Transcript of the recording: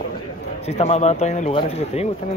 Sí está más barato ahí en el lugar ese que te digo, están en